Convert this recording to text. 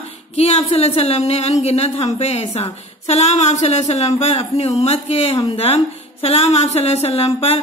कि आप सल्लल्लाहु अलैहि वसल्लम ने अनगिनत हम पे ऐसा। सलाम आप सल्लल्लाहु अलैहि वसल्लम पर अपनी उम्मत के हमदम। सलाम आप सल्लल्लाहु अलैहि वसल्लम पर।